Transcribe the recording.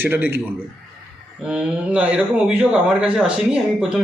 সেটা নিয়ে কি বলবেন? না, এরকম অভিযোগ আমার কাছে আসেনি। আমি প্রথম।